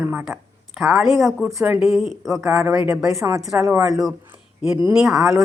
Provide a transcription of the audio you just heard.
అన్నమాట. ఖాళీగా కూర్చోండి. ఒక 60-70 సంవత్సరాల వాళ్ళు ఎన్ని.